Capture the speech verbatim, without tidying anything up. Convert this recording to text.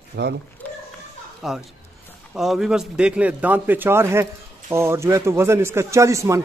आज वीवर्स देख लें, दांत पे चार है और जो है तो वज़न इसका चालीस मन।